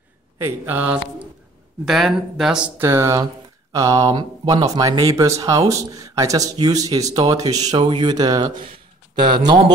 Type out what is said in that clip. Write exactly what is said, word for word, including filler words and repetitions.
Hey, uh, then that's the um, one of my neighbor's house. I just use his door to show you the the normal.